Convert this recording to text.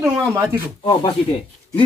Don maa ti don. Ɔ, baasi tɛ.